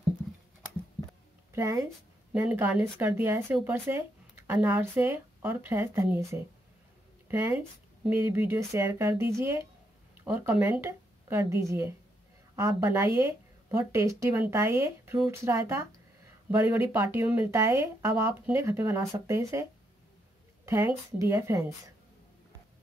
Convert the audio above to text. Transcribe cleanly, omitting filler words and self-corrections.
Friends, मैंने garnish कर दिया है इसे ऊपर से अनार से और फ्रेश धनिए से। फ्रेंड्स, मेरी वीडियो शेयर कर दीजिए और कमेंट कर दीजिए। आप बनाइए, बहुत टेस्टी बनता है ये फ्रूट्स रायता, बड़ी बड़ी पार्टियों में मिलता है। अब आप अपने घर पे बना सकते हैं इसे। Thanks dear friends.